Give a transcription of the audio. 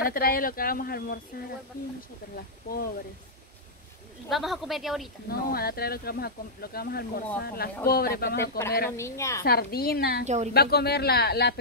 Trae lo que vamos a almorzar aquí nosotros, las pobres. ¿Vamos a comer ya ahorita? No, van a traer lo que vamos a almorzar. Las pobres vamos a comer niña. Sardina. Va a comer la